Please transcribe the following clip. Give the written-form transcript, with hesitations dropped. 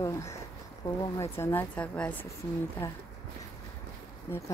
복음을 전하자고 하셨습니다. 네.